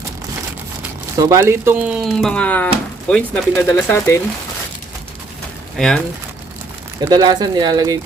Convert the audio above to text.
So, bali itong mga coins na pinadala sa atin. Ayan. Kadalasan nilalagay.